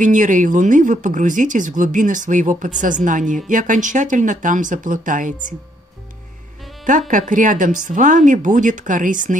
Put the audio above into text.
Венеры и Луны вы погрузитесь в глубины своего подсознания и окончательно там заплутаете, так как рядом с вами будет корыстный.